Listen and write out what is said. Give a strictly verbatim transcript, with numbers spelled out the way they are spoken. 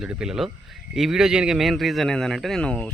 పిల్లలు. ఈ వీడియో చేయడానికి మెయిన్ రీజన్ ఏంటంటే నేను.